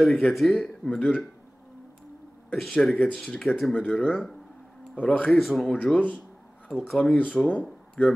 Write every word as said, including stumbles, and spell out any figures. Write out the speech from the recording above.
Şirketi müdür, şirketi şirketi müdürü, rahisun ucuz, el kamisu.